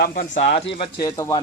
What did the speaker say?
ำพรรษาที่วัดเชตวัน